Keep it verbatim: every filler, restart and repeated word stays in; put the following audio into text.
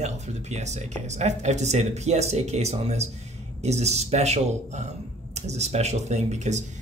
Through the P S A case. I have, I have to say the P S A case on this is a special um, is a special thing because